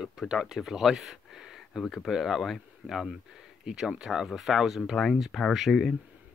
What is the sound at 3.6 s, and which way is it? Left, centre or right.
Speech, centre.